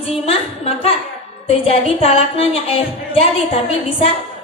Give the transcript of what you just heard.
Mah maka terjadi talakna nya, jadi tapi bisa.